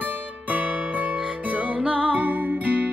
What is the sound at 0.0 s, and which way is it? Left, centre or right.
Music, right.